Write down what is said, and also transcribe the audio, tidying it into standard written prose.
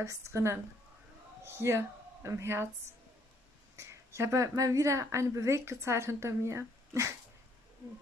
Selbst drinnen, hier im Herz. Ich habe mal wieder eine bewegte Zeit hinter mir.